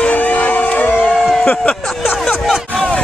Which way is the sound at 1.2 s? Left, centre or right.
Centre.